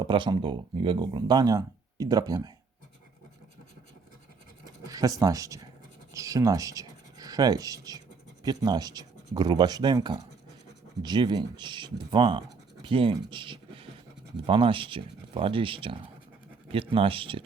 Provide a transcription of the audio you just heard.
Zapraszam do miłego oglądania i drapiemy. 16, 13, 6, 15, gruba siódemka, 9, 2, 5, 12, 20, 15.